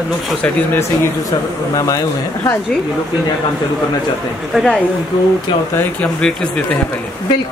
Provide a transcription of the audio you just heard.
लोग सोसाइटीज में जैसे ये जो सर मैम आए हुए हैं, हाँ जी, ये लोग कोई नया काम चालू करना चाहते हैं, राइट। तो उनको क्या होता है कि हम रेट लिस्ट देते हैं पहले।